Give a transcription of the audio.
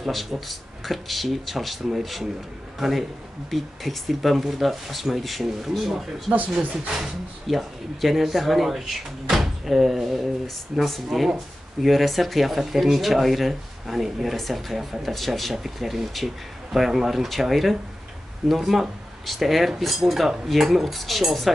Yaklaşık 30-40 kişiyi çalıştırmayı düşünüyorum. Hani bir tekstil ben burada açmayı düşünüyorum ama Nasıl destek istiyorsunuz? Ya genelde hani nasıl diyeyim, yöresel kıyafetlerinki ayrı, hani yöresel kıyafetler, çarşaflıklarınki, bayanlarınki ayrı. Normal işte eğer biz burada 20-30 kişi olsaydık.